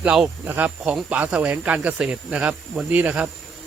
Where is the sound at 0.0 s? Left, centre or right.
Centre.